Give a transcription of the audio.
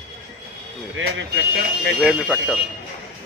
Rear reflector. Rear reflector.